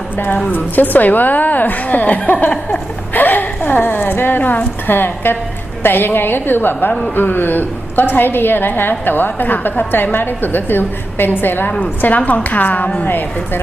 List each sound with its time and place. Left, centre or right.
0.3 s a woman's voice: left